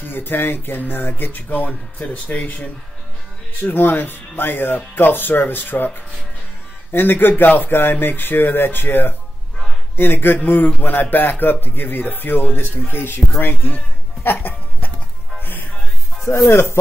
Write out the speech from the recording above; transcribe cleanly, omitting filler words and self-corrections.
Your tank and get you going to the station. This is one of my Gulf service truck. And the good golf guy makes sure that you're in a good mood when I back up to give you the fuel, just in case you're cranky. So I let a